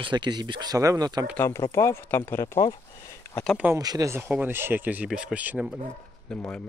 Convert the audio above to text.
Якийсь гібіскус, але воно там пропав, там перепав, а там, по-моєму, ще десь захований ще якийсь гібіскус, чи немає.